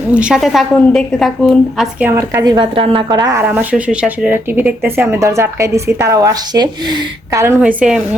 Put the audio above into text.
সাথে থাকুন, দেখতে থাকুন। আজকে আমার কাজির ভাত রান্না করা। আর আমার শ্বশুর শাশুড়িরা টিভি দেখতেছে, আমি দরজা আটকাই দিছি, তারাও আসছে। কারণ হয়েছে।